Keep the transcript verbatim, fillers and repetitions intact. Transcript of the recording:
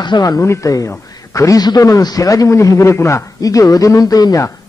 작성한 눈이 떠요. 그리스도는 세 가지 문제 해결했구나. 이게 어디 눈 떠있냐?